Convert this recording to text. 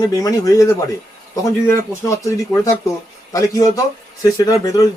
বেইমানি হয়ে যেতে পারে। তখন যদি এরা প্রশ্নবার্তা যদি করে থাকতো তাহলে কি হতো, সে সেটার ভেতরে।